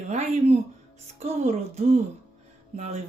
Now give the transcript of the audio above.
Наливаємо сковороду, наливаємо.